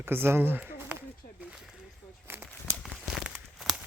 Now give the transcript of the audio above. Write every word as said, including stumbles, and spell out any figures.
Казала. Того боку їх ще більше по листочкам.